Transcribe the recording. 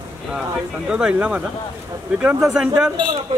हाँ संतोष भाई, हिलना मत। Vikram sir centre.